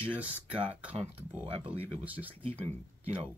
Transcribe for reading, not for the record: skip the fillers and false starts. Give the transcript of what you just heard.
Just got comfortable. I believe it was just even, you know,